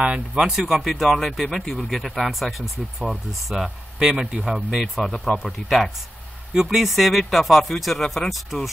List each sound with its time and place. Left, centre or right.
0.0 s speech: right
0.4 s speech: centre
4.0 s speech: centre
4.6 s speech: centre
4.8 s speech: centre